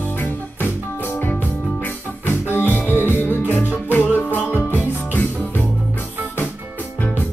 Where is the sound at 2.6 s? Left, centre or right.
Left.